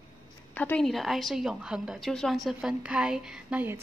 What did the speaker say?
他对你的爱是永恒的，就算是分开，那也。